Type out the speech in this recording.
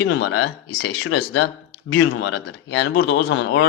Numara ise şurası da 1 numaradır. Yani burada o zaman.